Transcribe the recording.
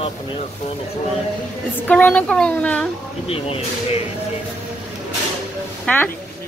Up in here, Corona free. It's Corona, Corona. Give me one of these. Ha?